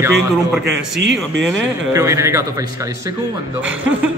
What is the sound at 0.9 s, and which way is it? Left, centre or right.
Speech, right.